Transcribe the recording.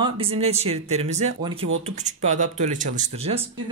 Bizim led şeritlerimizi 12 voltluk küçük bir adaptörle çalıştıracağız. Şimdi